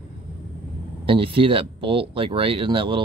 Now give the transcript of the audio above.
And you see that bolt like right in that little